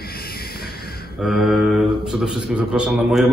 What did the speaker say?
Przede wszystkim zapraszam na moje